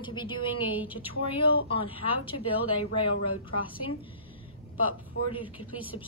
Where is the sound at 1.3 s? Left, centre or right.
Centre.